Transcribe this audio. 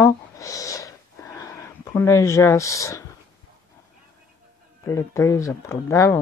Понеже аз плета и за продавам.